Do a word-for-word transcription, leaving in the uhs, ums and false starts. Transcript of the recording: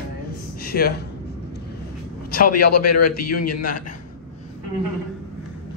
Yeah. Tell the elevator at the Union that.